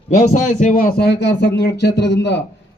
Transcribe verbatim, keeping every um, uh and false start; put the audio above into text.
ವ್ಯವಸಾಯ ಸೇವಾ ಸಹಕಾರ ಸಂಘಗಳ ಕ್ಷೇತ್ರದಿಂದ.